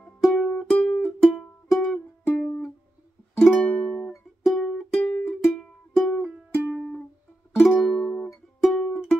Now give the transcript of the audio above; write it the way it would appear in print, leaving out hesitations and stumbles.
(no speech)